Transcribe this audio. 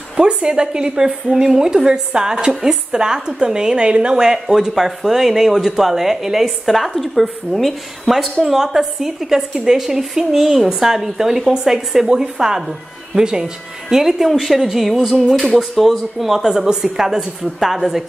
Por ser daquele perfume muito versátil, extrato também, né? Ele não é eau de parfum nem eau de toilette, ele é extrato de perfume, mas com notas cítricas que deixa ele fininho, sabe? Então ele consegue ser borrifado, viu, gente? E ele tem um cheiro de yuzu muito gostoso, com notas adocicadas e frutadas aqui.